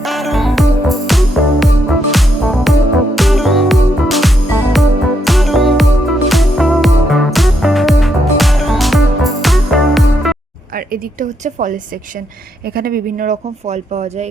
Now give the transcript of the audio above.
আর এদিকটা হচ্ছে ফলের সেকশন, এখানে বিভিন্ন রকম ফল পাওয়া যায়।